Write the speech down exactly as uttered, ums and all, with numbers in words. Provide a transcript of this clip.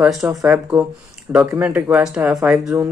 First of Feb को, document request आया five June.